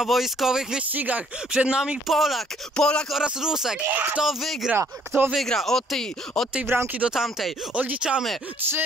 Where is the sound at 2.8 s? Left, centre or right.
Centre.